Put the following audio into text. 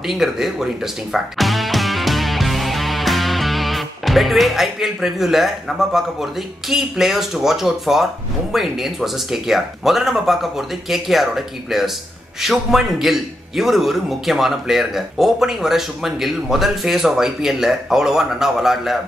அப்படிங்கிறது ஒரு interesting fact. Betway IPL ப்ரிவியூல நம்ம பார்க்க போறது key players to watch out for Mumbai Indians versus KKR. முதல்ல நம்ம பார்க்க போறது கேகேஆரோட கீ பிளேயர்ஸ். சுப்மன் கில், இவர் ஒரு முக்கியமான பிளேயருங்க. ஓப்பனிங் வர சுப்மன் கில் முதல் ஃபேஸ் ஆஃப் ஐபிஎல்ல அவ்வளோவா நல்லா விளாடல.